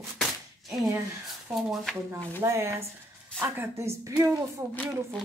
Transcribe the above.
And foremost but not last, I got this beautiful, beautiful